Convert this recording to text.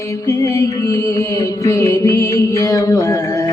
பெரியவா.